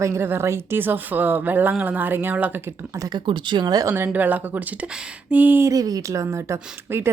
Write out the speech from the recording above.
ഭയങ്കര varieties of വെള്ളങ്ങൾ, നാരങ്ങ വെള്ളമൊക്കെ കിട്ടും. അതൊക്കെ കുടിച്ചു ഞങ്ങൾ. ഒന്ന് രണ്ട് വെള്ളമൊക്കെ കുടിച്ചിട്ട് നേരെ വീട്ടിൽ വന്നു കേട്ടോ. വീട്ടിൽ.